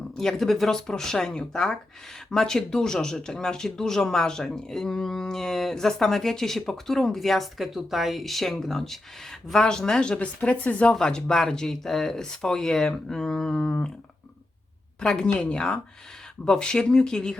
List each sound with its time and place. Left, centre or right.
0.2 s speech: centre; by 10.9 s left
10.9 s speech: centre
15.0 s speech: centre